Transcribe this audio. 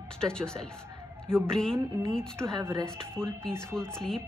Stretch yourself. Your brain needs to have restful, peaceful sleep.